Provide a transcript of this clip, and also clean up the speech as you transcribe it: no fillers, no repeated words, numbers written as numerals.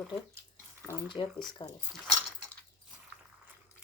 మంచిగా పిసకాలి ఫ్రెండ్స్.